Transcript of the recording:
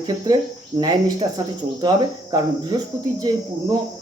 ক্ষেত্রে ন্যায় নিষ্ঠার সাথে চলতে হবে, কারণ বৃহস্পতির যে পূর্ণ